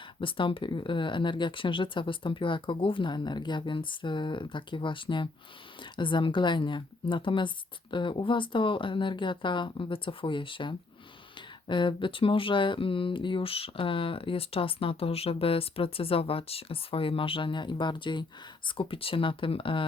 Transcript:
Energia księżyca wystąpiła jako główna energia, więc takie właśnie zamglenie. Natomiast u Was to energia ta wycofuje się. Być może już jest czas na to, żeby sprecyzować swoje marzenia i bardziej skupić się na tym,